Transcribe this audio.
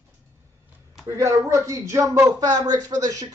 We've got a rookie jumbo fabrics for the Chicago.